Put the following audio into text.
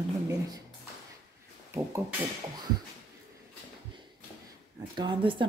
Miren, poco a poco. Acabando esta.